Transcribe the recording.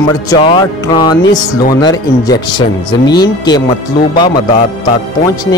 Number 4, translunar injection. ज़मीन के मतलूबा मदार तक पहुंचने।